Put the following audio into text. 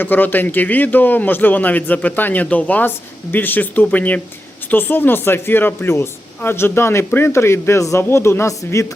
Коротеньке відео, можливо, навіть запитання до вас в більшій ступені стосовно Safira Plus. Адже даний принтер йде з заводу у нас.